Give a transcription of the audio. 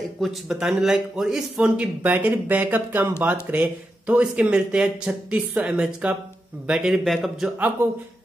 कुछ बताने लायक। और इस फोन की बैटरी बैकअप का हम बात करें तो इसके मिलते हैं 3600 mAh का बैटरी बैकअप, जो आपको।